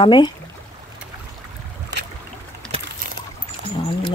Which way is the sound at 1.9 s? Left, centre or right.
Right.